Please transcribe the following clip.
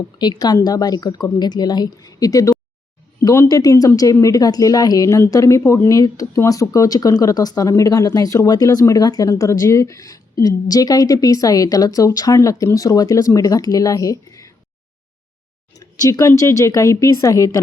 एक कांदा बारीक कट करून घेतलेला आहे. इथे 2 ते 3 चमचे मीठ घातलेलं आहे. नंतर मी फोडणीत किंवा सुकं चिकन करत असताना मीठ घालत नाही. सुरुवातीलाच मीठ घातल्यानंतर जे जे काही ते पीस आहे त्याला चव छान लागते, म्हणून सुरुवातीलाच मीठ घातलेलं आहे. चिकनचे जे काही पीस आहे त्याला.